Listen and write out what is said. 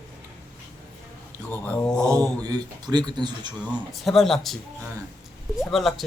이거 봐봐요. 오. 어우, 얘 브레이크 댄스를 춰요. 세발낙지. 네. 세발낙지.